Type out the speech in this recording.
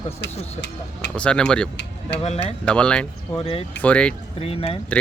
వస్తే చూసి చెప్తా. ఒకసారి నెంబర్ చెప్పు. 99 99 48 48 39. 3.